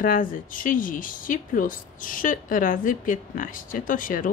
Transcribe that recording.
Razy 30 plus 3 razy 15 to się